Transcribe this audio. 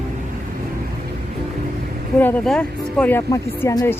Burada da spor yapmak isteyenler için.